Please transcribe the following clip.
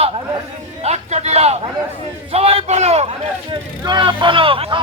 এককাটিয়া, সবাই বলো, জোরে বলো।